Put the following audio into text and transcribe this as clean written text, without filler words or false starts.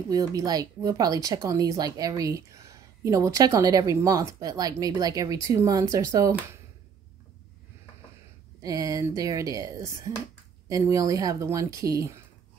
We'll probably check on these like every, you know, we'll check on it every month, but like maybe like every 2 months or so. And there it is. And we only have the one key.